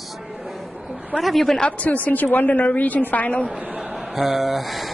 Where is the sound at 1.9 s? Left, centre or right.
Left.